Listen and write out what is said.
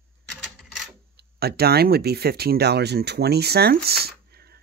A dime would be $15.20.